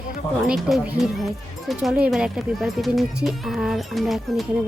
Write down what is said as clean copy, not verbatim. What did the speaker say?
তো অনেকটাই ভিড় হয়। তো চলো এবার একটা পেপার পেতে নিচ্ছি, আর আমরা এখন এখানে।